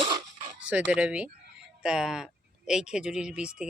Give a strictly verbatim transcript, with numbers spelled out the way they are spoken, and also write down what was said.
Saudi আরবি। তা এই খেজুরির বীজ থেকে।